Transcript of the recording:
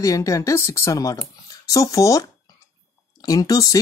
ఏంటి అంటే 6 అనమాట. So 4 into 6.